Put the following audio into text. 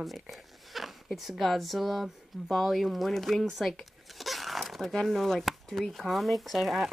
It's Godzilla Volume 1. It brings like I don't know, like 3 comics. I